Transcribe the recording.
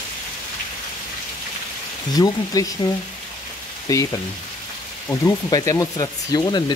Die Jugendlichen leben und rufen bei Demonstrationen mit